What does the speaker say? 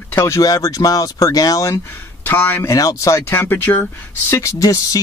Tells you average miles per gallon, time and outside temperature, 6-disc